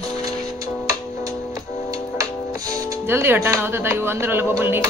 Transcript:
जल्दी हटाना होता है ताकि वो अंदर वाला बबल नीचे।